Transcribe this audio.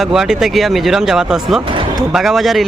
গুয়াহাটি থেকে মিজোরাম যাওয়াত আসলো। তো ভাগাবাজার।